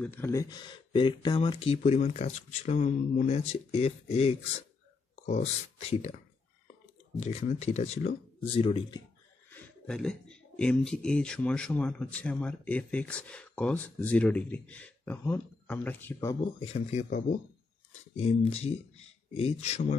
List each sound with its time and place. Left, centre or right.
0.0 s speech: centre; by 6.1 s left
7.2 s speech: left
9.5 s speech: centre
16.3 s speech: left